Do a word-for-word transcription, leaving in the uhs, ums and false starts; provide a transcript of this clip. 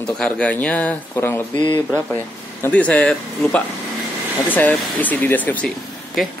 Untuk harganya kurang lebih berapa ya? Nanti saya lupa. Nanti saya isi di deskripsi. Oke.